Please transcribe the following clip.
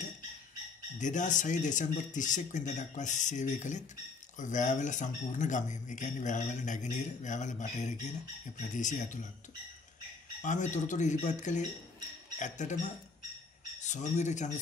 2006 දෙසැම්බර් 31 වෙනිදා දක්වා සේවය කළෙත් ඔය වෑවල සම්පූර්ණ ගමේම. ඒ කියන්නේ වෑවල නැගෙනහිර, වෑවල බටහිර කියන ඒ ප්‍රදේශය ඇතුළත්ව. මම මේ තොරතුරු ඉදිරිපත් කළේ ඇත්තටම සෝමවීර.